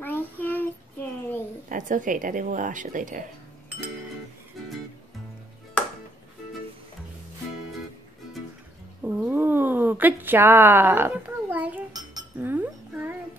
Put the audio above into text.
My hand's dirty. That's okay. Daddy will wash it later. Ooh, good job. Water. Hmm?